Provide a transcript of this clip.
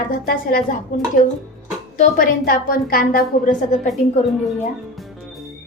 अर्धा तास ह्याला झाकून ठेवू. तोपर्यंत आपण कांदा खोबरं सगळं कटिंग करून घेऊया.